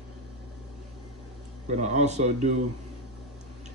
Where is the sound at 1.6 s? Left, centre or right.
Right.